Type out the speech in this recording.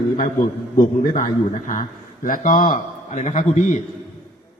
นี้บายโบกมือบ๊ายบายอยู่นะคะ และก็อะไรนะคะคุณพี่